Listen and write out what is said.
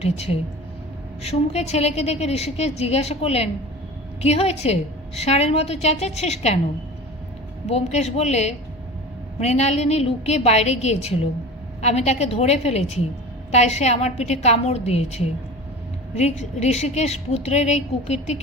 উঠেছে। সুমুখে ছেলেকে দেখে ঋষিকেশ জিজ্ঞাসা করলেন, কি হয়েছে, ষাঁড়ের মতো চেঁচাচ্ছিস কেন? ব্যোমকেশ বললে, মৃণালিনী লুকিয়ে বাইরে গিয়েছিল, আমি তাকে ধরে ফেলেছি, তাই সে আমার পিঠে কামড় দিয়েছে। ঋষিকেশ পুত্রের এই কুকীর্তিকে।